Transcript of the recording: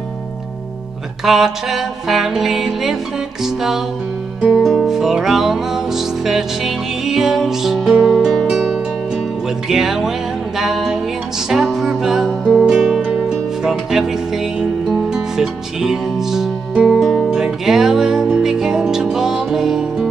The Carter family lived next door for almost 13 years, with Gary and I inseparable from everything for tears. Then Gavin began to bore me.